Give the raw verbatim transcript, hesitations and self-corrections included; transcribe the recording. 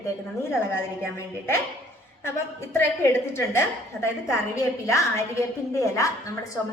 ഇട്ടേക്കുന്നത് നീരിളകാതിരിക്കാൻ വേണ്ടിയിട്ട്. അപ്പം ഇത്രയൊക്കെ എടുത്തിട്ടുണ്ട്. അതായത് കറിവേപ്പില, ആര്യവേപ്പിന്റെ ഇല, നമ്മുടെ ചുമ.